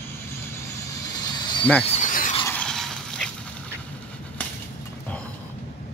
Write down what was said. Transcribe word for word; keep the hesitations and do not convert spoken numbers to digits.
Max. Oh.